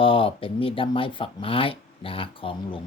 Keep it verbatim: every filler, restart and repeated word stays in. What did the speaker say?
เป็นมีดด้ามไม้ฝักไม้นะของหลวง